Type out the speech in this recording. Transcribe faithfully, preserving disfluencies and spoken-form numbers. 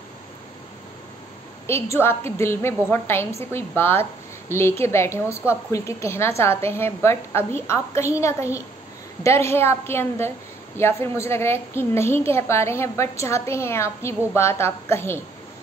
एक जो आपके दिल में बहुत टाइम से कोई बात लेके बैठे हो उसको आप खुल के कहना चाहते हैं, बट अभी आप कहीं ना कहीं डर है आपके अंदर, या फिर मुझे लग रहा है कि नहीं कह पा रहे हैं, बट चाहते हैं आप कि वो बात आप कहें।